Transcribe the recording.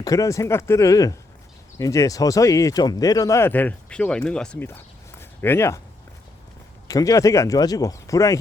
그런 생각들을 이제 서서히 좀 내려놔야 될 필요가 있는 것 같습니다. 왜냐? 경제가 되게 안 좋아지고 불황이.